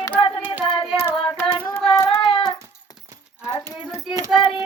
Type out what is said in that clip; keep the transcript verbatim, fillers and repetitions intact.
पत्रिका देवा खंडोबाराया, अशी दुची सरी.